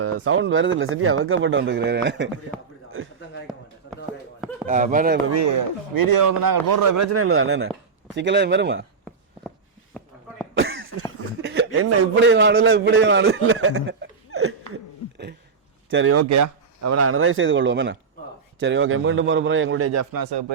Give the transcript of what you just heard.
Sound வருது இல்லை, சரியா வைக்கப்பட்டு வந்துருக்கிறேன். வீடியோ வந்து நாங்கள் போடுற பிரச்சனை இல்லை தானே? என்ன சிக்கலாக வருமா? என்ன இப்படியும் ஆடல இப்படியும் ஆடல. சரி ஓகேயா, அப்போ நான் நிறைவு செய்து கொள்வோம் என்ன? சரி ஓகே, மீண்டும் ஒரு முறை எங்களுடைய ஜஃப்னா.